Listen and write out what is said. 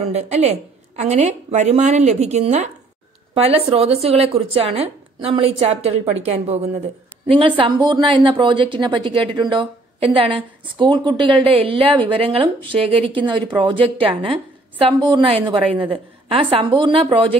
ഉണ്ട് അല്ലേ? അങ്ങനെ വരുമാനം ലഭിക്കുന്ന പല സ്രോതസ്സുകളെ കുറിച്ചാണ് നമ്മൾ ഈ ചാപ്റ്ററിൽ പഠിക്കാൻ പോകുന്നത്. നിങ്ങൾ സമ്പൂർണ്ണ എന്ന പ്രോജക്റ്റിനെ പറ്റി കേട്ടിട്ടുണ്ടോ? എന്താണ്? സ്കൂൾ കുട്ടികളുടെ എല്ലാ വിവരങ്ങളും ശേഖരിക്കുന്ന ഒരു പ്രോജക്റ്റാണ് സമ്പൂർണ്ണ എന്ന് പറയുന്നത്. ആ സമ്പൂർണ്ണ പ്രോജക്ട്.